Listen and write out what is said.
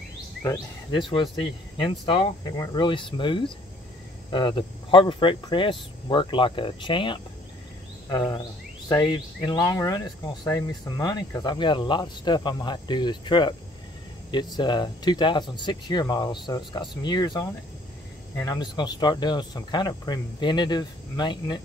But this was the install. It went really smooth. The Harbor Freight press worked like a champ. Saved in the long run, it's going to save me some money because I've got a lot of stuff I'm going to have to do to this truck. It's a 2006 year model, so it's got some years on it. And I'm just going to start doing some kind of preventative maintenance.